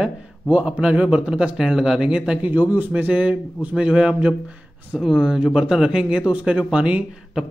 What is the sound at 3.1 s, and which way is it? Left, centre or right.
A man's voice, right.